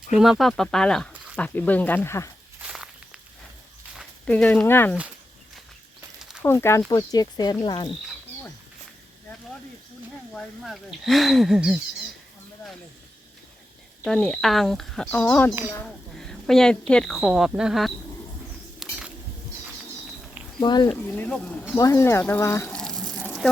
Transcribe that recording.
หนูมาเฝ้าป๊าป๊าเหรอป่าไปเบิ่งกันค่ะ ไปเดินงาน โครงการโปรเจกต์แสนล้าน โอ้ย แดดร้อนดิปูนแห้งไวมากเลย ทำไม่ได้เลย ตอนนี้อ่างอ๋อ พ่อใหญ่เทศขอบนะคะ บ่ อยู่ในร่ม บ่ทันแล้วแต่ว่า